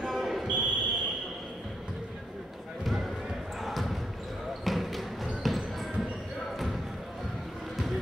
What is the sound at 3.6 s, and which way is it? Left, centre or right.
Basketball bounce, centre.